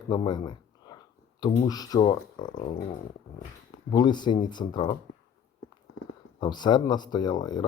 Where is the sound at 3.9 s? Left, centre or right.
Centre.